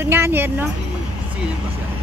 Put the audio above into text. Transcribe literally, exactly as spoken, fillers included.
งานเฮ็ดเนาะ สี่ยังก็เสีย